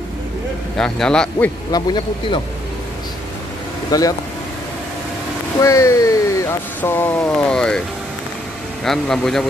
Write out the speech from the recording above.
Ya, nyala. Wih, lampunya putih loh. Kita lihat. Wih, asoy. Kan lampunya putih.